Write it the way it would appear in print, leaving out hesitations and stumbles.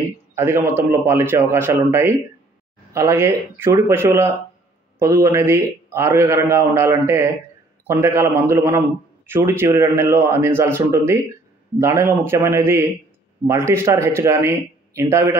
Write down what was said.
అధిక మొత్తంలో పాలిచ్చే అవకాశాలు ఉంటాయి. అలాగే చూడి పశువుల పొదుగు అనేది ఆరోగ్యకరంగా ఉండాలంటే కొన్ని రకాల మందులు మనం చూడి చివరి 2 నెలల్లో అందించాల్సి ఉంటుంది. దానిలో ముఖ్యమైనది మల్టీస్టార్ హెచ్ కానీ ఇంటావిటా.